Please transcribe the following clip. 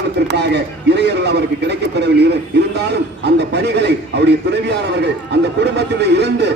காரணத்திற்காக இறையருள் அவருக்கு கிடைக்கப்பெறவில்லை. இருந்தாலும் அந்த பணிகளை அவருடைய துணைவியார் அவர்கள் அந்த குடும்பத்தினுடைய இரண்டு.